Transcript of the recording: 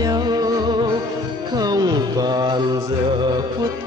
Nhau không còn giờ phút.